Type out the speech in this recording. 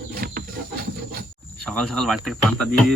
সকাল সকাল বাড়ি থেকে পান্তা দিয়ে।